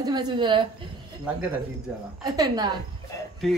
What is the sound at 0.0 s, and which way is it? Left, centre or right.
Speech, centre.